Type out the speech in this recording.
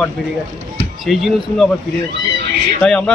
বেড়ে গেছে, সেই জিনিসগুলো আবার ফিরে এসেছে। তাই আমরা।